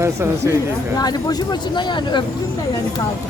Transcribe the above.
Ben sana söyleyeyim yani. Yani boşu boşuna yani öptüm de yani kaldım.